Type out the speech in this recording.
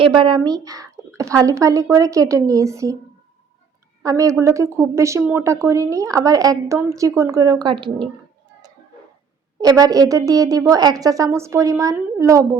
এবার আমি ফালি ফালি করে কেটে নিয়েছি। আমি এগুলোকে খুব বেশি মোটা করিনি, আবার একদম চিকন করেও কাটিনি। এবার এতে দিয়ে দিব 1 চা চামচ পরিমাণ লবণ।